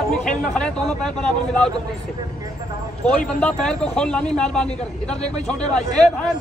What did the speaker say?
आदमी खेल में खड़े, दोनों पैर बराबर मिलाओ जल्दी से। कोई बंदा पैर को खोलना नहीं, मेहरबानी करके। इधर देख भाई छोटे भाई, ए बहन।